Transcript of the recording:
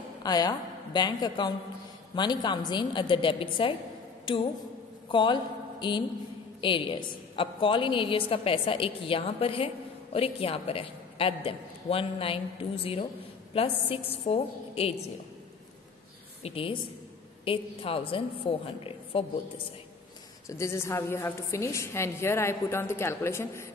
आया bank account, money comes in at the debit side to call in arrears. अब call in arrears का पैसा एक यहाँ पर है और एक यहाँ पर है। Add them, 1920 plus 6480, it is 8400 for both the side. So this is how you have to finish. And here I put on the calculation.